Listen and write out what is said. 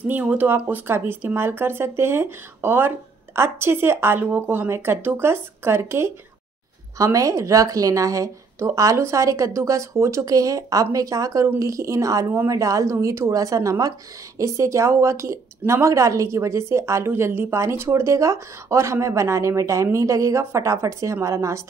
हो तो आप उसका भी इस्तेमाल कर सकते हैं। और अच्छे से आलूओं को हमें कद्दूकस करके हमें रख लेना है। तो आलू सारे कद्दूकस हो चुके हैं। अब मैं क्या करूँगी कि इन आलूओं में डाल दूँगी थोड़ा सा नमक। इससे क्या होगा कि नमक डालने की वजह से आलू जल्दी पानी छोड़ देगा और हमें बनाने में टाइम नहीं लगेगा। फटाफट से हमारा नाश्ता।